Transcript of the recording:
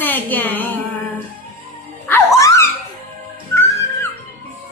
That game. I won!